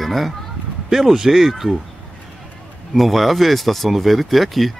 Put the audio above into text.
Né? Pelo jeito, não vai haver a estação do VLT aqui.